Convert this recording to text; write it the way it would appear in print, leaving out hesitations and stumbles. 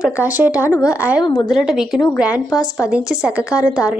ප්‍රකාශයට අනුව ඇයව මුදලට විකිණූ ග්‍රෑන්ඩ් පාස් පදිංචි සැකකාර.